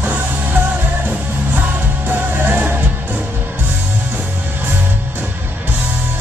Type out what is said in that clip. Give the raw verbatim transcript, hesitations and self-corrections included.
Hot-blooded, hot-blooded.